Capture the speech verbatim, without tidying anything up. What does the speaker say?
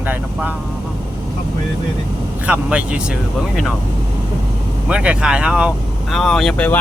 ได้เนาะป้า ขับไปเลยดิ ค้ำไว้ซื่อๆบ่มีพี่น้อง เหมือนคล้ายๆเฮาเอาเฮาเอายังไป